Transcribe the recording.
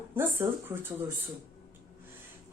Nasıl kurtulursun?